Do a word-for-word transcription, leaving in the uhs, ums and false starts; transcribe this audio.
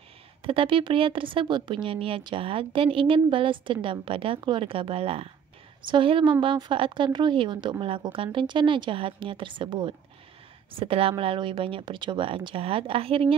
Tetapi pria tersebut punya niat jahat dan ingin balas dendam pada keluarga Bala. Sohil memanfaatkan Ruhi untuk melakukan rencana jahatnya tersebut. Setelah melalui banyak percobaan jahat, akhirnya